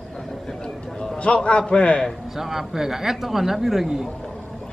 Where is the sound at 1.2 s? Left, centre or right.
Left.